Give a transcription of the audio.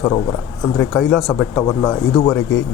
ಸರೋವರ ಅಂದರೆ ಕೈಲಾಸ ಬೆಟ್ಟವನ್ನು ಇದುವರೆಗೆ.